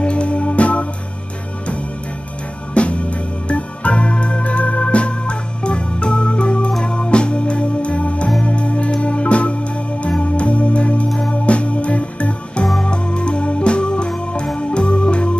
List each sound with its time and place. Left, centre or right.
0.0 s organ: left
2.7 s organ: left
6.8 s music: left
9.0 s organ: left
10.0 s music: left
10.4 s music: left
12.8 s music: left
14.7 s organ: left